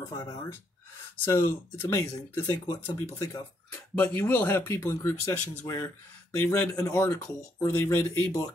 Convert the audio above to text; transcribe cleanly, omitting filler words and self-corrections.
or 5 hours. So it's amazing to think what some people think of. But you will have people in group sessions where they read an article or they read a book.